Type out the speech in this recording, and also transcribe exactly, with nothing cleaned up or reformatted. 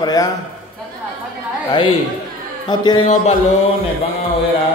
Para allá. Ahí. No tienen los balones, van a joder a